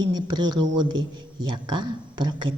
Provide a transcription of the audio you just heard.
Природи, яка прокидається.